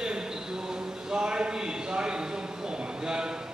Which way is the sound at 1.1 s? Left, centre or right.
Right.